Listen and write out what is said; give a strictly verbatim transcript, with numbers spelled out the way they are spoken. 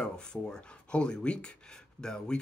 For Holy Week, the week.